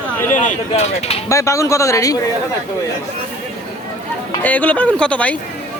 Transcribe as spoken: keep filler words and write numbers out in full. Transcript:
ভাই বাগুন কত করে? এগুলো বাগুন কত ভাই?